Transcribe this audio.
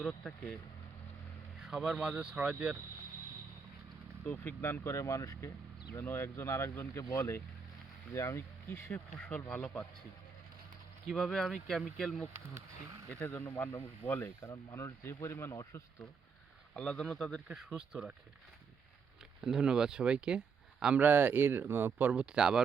গ্রোথটাকে সবার মাঝে ছড়াই দেওয়ার তৌফিক দান করে মানুষকে, যেন একজন আরেকজনকে বলে যে আমি কিসে ফসল ভালো পাচ্ছি, কিভাবে আমি কেমিক্যাল মুক্ত হচ্ছি, এটা যেন মানুষ বলে। কারণ মানুষ যে পরিমাণ অসুস্থ, আল্লাহ যেন তাদেরকে সুস্থ রাখে। ধন্যবাদ সবাইকে। আমরা এর পরবর্তীতে আবার।